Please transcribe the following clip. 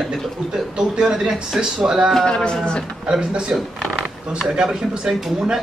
Todos ustedes van a tener acceso a la presentación. Entonces acá, por ejemplo, está en comuna.